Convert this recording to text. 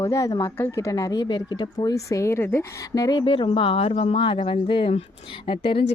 அது மக்கள்கிட்ட நிறைய பேர்கிட்ட போய் சேருது. நிறைய பேர் ரொம்ப ஆர்வமாக அதை வந்து தெரிஞ்சு.